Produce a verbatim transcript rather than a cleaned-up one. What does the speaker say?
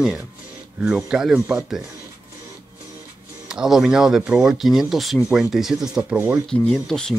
Local empate. Ha dominado de Pro Bowl quinientos cincuenta y siete hasta Pro Bowl quinientos cincuenta.